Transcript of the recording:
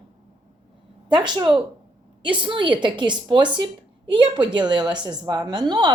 Так що існує такий спосіб, і я поділилася з вами. Ну, а